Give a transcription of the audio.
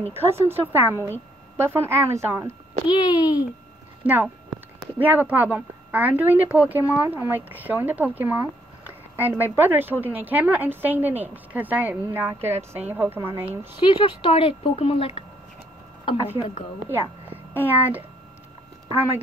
Any cousins or family, but from Amazon. Yay! Now, we have a problem. I'm doing the Pokemon. I'm like showing the Pokemon. And my brother is holding a camera and saying the names, because I am not good at saying Pokemon names. She just started Pokemon like a month ago. Yeah. And how am I